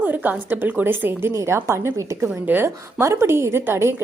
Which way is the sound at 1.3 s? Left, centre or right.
Right.